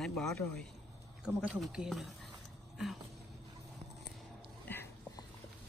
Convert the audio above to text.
Bỏ rồi, có một cái thùng kia nữa.